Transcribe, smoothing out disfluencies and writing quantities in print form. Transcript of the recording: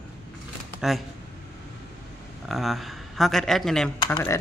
Đây. HSS nha anh em, HSS.